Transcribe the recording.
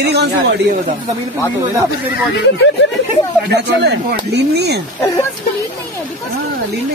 मेरी कौन सी बॉडी है बता? जमीन पे लीन हो जा, फिर मेरी बॉडी लीन नहीं है। लीन नहीं है। हाँ, लीन।